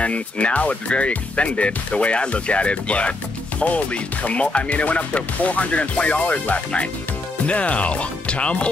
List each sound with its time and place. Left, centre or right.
0.0 s speech: left